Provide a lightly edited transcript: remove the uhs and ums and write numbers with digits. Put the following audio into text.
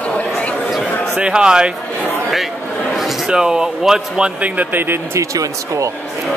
Say hi. Hey. So, what's one thing that they didn't teach you in school?